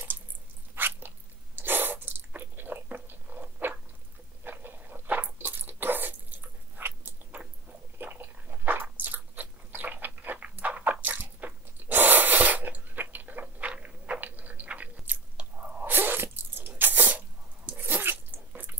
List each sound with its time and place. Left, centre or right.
0.7 s cat: right
4.5 s biting: right
8.0 s dog: right
9.0 s biting: right
17.6 s dog: right